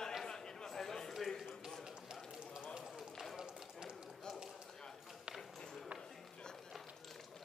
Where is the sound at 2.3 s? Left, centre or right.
Centre.